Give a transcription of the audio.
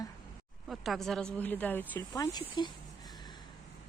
От так зараз виглядають тюльпанчики.